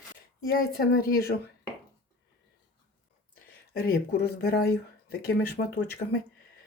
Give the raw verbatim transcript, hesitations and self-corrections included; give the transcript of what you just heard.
Яйця наріжу. Рибку розбираю такими шматочками.